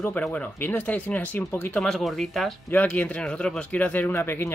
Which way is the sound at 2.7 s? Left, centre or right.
Left.